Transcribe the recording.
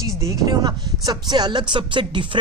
चीज देख रहे हो ना, सबसे अलग सबसे डिफरेंट।